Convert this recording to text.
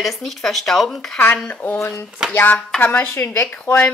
Das nicht verstauben kann und ja, kann man schön wegräumen.